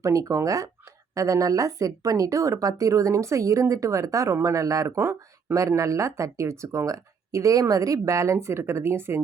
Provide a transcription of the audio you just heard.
பண்ணிக்கோங்க. அதை நல்லா செட் பண்ணிவிட்டு ஒரு 10-20 நிமிஷம் இருந்துட்டு வறுத்தா ரொம்ப நல்லாயிருக்கும். இது மாதிரி நல்லா தட்டி வச்சுக்கோங்க. இதே மாதிரி பேலன்ஸ் இருக்கிறதையும் செஞ்சு.